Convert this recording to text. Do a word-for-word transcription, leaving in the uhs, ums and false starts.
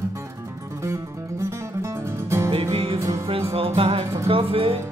Maybe if your friends fall by for coffee.